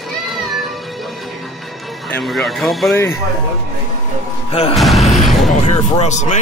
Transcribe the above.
And we got company. We're all here for WrestleMania.